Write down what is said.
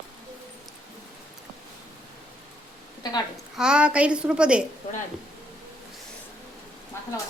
கிட்ட காட்டு. ஆ, கையில் சுடுப்பதே. தொடாது. மசாலா.